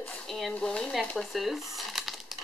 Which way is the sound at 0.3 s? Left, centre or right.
Centre.